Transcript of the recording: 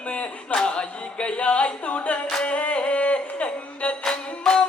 നായികയായി തുടരേ എന്റെ ജന്മം.